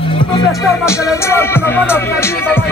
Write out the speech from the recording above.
¿Dónde está más el error con las manos arriba?